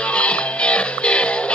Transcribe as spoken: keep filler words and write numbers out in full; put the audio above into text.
(no speech)